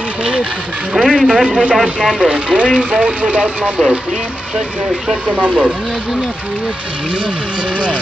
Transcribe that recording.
Green boat without number. Green boat without number. Please check the number. Они одинаковые лодки.